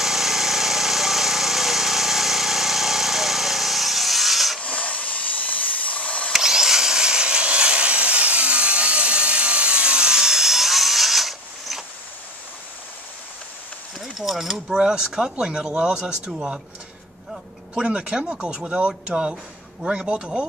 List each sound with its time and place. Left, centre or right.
0.0 s engine: centre
4.6 s a sound: left
6.3 s wood: centre
14.0 s speech: centre
17.3 s a sound: centre
17.9 s speech: right